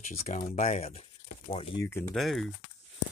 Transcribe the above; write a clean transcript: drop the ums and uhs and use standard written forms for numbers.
Has gone bad. What you can do